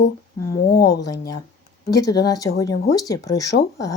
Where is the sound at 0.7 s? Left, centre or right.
Left.